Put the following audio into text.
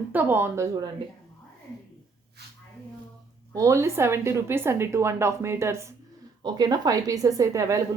ఎంత బాగుందో చూడండి. ఓన్లీ 70 రూపీస్ అండి, 2.5 మీటర్స్, ఓకేనా? ఫైవ్ పీసెస్ అయితే అవైలబుల్.